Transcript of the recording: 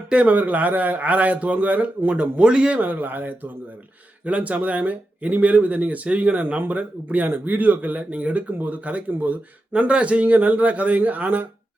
அவர்கள் ஆராய துவங்குவார்கள். உங்களோட மொழியையும் அவர்கள் ஆராய துவங்குவார்கள். இளம் சமுதாயமே, இனிமேலும் இதை நீங்கள் செய்வீங்க நான் நம்புகிறேன். இப்படியான வீடியோக்களில் நீங்கள் எடுக்கும்போது கதைக்கும் போது நன்றாக செய்யுங்க, நன்றாக கதையுங்க. ஆனால்